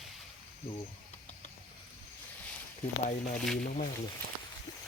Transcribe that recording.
ดู คือใบมาดีมากๆเลย